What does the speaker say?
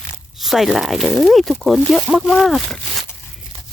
ใส่หลายเลยทุกคนเยอะมากๆ